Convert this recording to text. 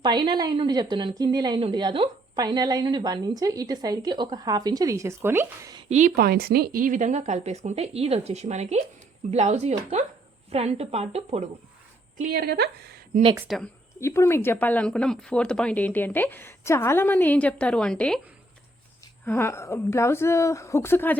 పైన లైన్ నుండి చెప్తున్నాను, కింది లైన్ నుండి కాదు. పైన లైన్ నుండి 1 ఇంచ్, ఇటు సైడ్కి ఒక హాఫ్ ఇంచ్ తీసేసుకొని ఈ పాయింట్స్ని ఈ విధంగా కలిపేసుకుంటే ఇది వచ్చేసి మనకి బ్లౌజ్ యొక్క ఫ్రంట్ పార్ట్ పొడుగు. క్లియర్ కదా? నెక్స్ట్ ఇప్పుడు మీకు చెప్పాలనుకున్న ఫోర్త్ పాయింట్ ఏంటి అంటే, చాలామంది ఏం చెప్తారు అంటే బ్లౌజ్ హుక్స్ కాజా.